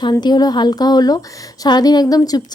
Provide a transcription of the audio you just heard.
শান্তি হলো, হালকা হলো, সারাদিন একদম চুপচাপ।